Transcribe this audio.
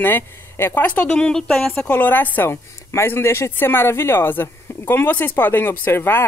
Né? Quase todo mundo tem essa coloração, mas não deixa de ser maravilhosa. Como vocês podem observar,